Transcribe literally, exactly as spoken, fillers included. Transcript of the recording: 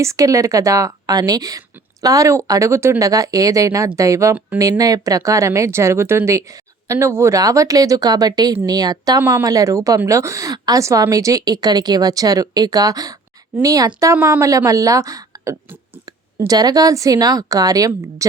తీసుకెళ్లరు కదా అని ఆరు అడుగుతుండగా, ఏదైనా దైవం నిర్ణయ ప్రకారమే జరుగుతుంది. నువ్వు రావట్లేదు కాబట్టి నీ అత్తామామల రూపంలో ఆ స్వామీజీ ఇక్కడికి వచ్చారు. ఇక నీ అత్తామామల మళ్ళా జరగాల్సిన కార్యం.